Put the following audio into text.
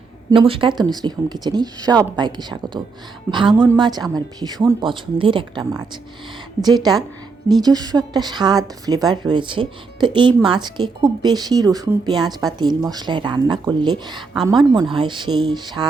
নমস্কার, তনুশ্রী হোম কিচেনে সবাইকে স্বাগত। ভাঙন মাছ আমার ভীষণ পছন্দের একটা মাছ, যেটা নিজস্ব একটা স্বাদ ফ্লেভার রয়েছে। তো এই মাছকে খুব বেশি রসুন, পেঁয়াজ বা তেল মশলায় রান্না করলে আমার মনে হয় সেই স্বাদ।